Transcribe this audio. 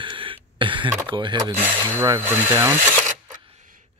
And go ahead and drive them down.